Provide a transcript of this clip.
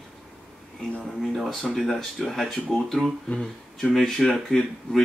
You know what I mean? That was something that I still had to go through to make sure I could reach.